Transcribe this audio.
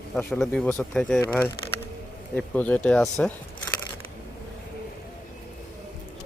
আসলে 2 বছর থেকে ভাই এই প্রজেক্টে আছে।